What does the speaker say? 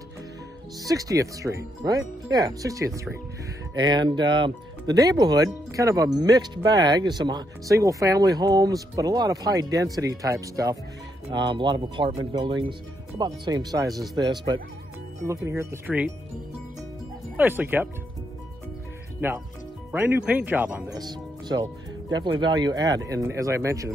60th Street, right? Yeah, 60th Street. And the neighborhood, kind of a mixed bag, some single family homes, but a lot of high density type stuff. A lot of apartment buildings, about the same size as this, but looking here at the street, nicely kept. Now, brand new paint job on this, so definitely value add. And as I mentioned,